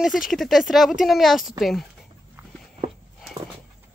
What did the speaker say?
Всичките тези работи на мястото им.